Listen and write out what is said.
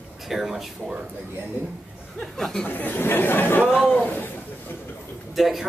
care much for. Like the ending? Well, that